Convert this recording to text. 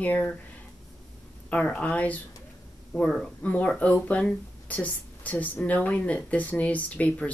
Here, our eyes were more open to knowing that this needs to be preserved.